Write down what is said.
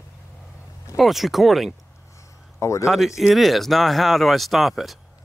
Oh, it's recording. Oh, it is? It is. Now, how do I stop it?